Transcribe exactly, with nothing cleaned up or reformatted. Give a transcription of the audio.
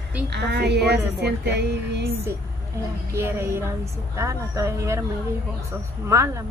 Ah, y ella se siente ahí bien. Sí, ella quiere ir a visitarla. Entonces ayer me dijo, sos mala.